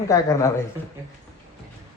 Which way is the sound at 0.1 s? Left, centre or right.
Centre.